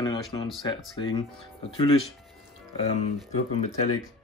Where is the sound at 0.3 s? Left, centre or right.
Centre.